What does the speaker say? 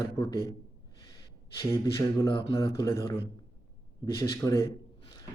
এয়ারপোর্টে, সেই বিষয়গুলো আপনারা তুলে ধরুন। বিশেষ করে।